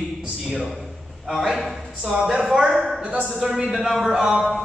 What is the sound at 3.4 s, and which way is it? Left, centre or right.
Speech, centre.